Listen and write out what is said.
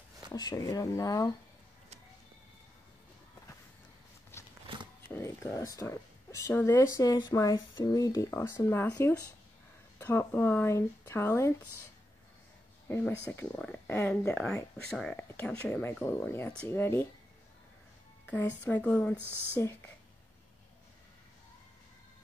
I'll show you them now. So we gotta start. So this is my 3D Auston Matthews top line talents. Here's my second one. And sorry, I can't show you my gold one yet. So you ready? Guys, my gold one's sick.